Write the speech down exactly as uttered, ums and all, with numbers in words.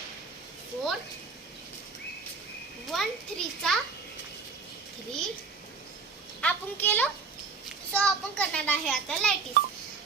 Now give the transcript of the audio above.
Four, one थ्रीचा three. आपण केलं. So आपण करणार आहे आता लॅटिस.